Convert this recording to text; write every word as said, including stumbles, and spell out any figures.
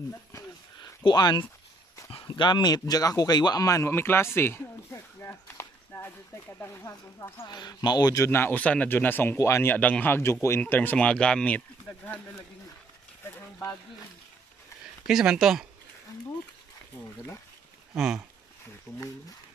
Kuan gamit jag ako kay wa man wa may klase. Mao jud na usa na jud na sa kuan niya danghag jud ko in terms sa mga gamit. Daghan na lagi daghang bagay. Kinsa man to? Ambot. Oh, kana. Ah. Tumoy mo.